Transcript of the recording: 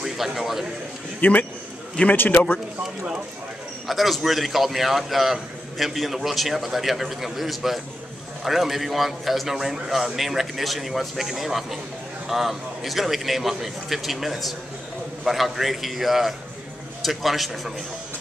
League like no other. You mentioned over. I thought it was weird that he called me out. Him being the world champ, I thought he'd have everything to lose, but I don't know, maybe he has no name recognition. He wants to make a name off me. He's going to make a name off me for 15 minutes about how great he took punishment from me.